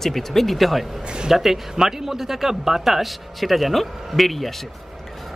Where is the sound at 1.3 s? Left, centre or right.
Centre.